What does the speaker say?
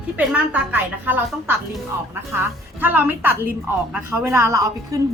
ที่เป็นม่านตาไก่นะคะ เราต้องตัดริมออกนะคะ ถ้าเราไม่ตัดริมออกนะคะ เวลาเราเอาไปขึ้น